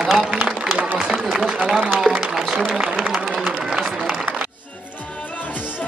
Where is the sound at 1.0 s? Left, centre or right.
Centre.